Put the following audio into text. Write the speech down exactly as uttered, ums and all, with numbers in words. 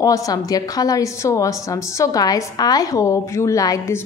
Awesome, their color is so awesome. So guys, I hope you like this.